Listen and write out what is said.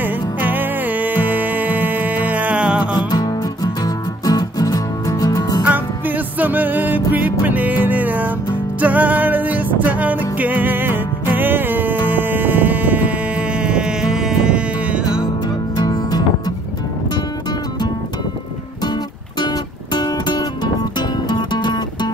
I feel summer creeping in and I'm tired of this town again.